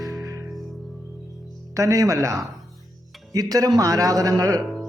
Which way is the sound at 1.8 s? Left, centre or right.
Right.